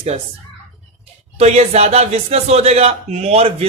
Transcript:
तो ये ज्यादा विस्कस हो जाएगा, मोर।